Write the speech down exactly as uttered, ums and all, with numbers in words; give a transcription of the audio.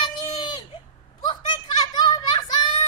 Pour tes.